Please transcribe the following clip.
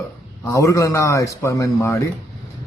ಅವರುಗಳನ್ನ experiment ಮಾಡಿ.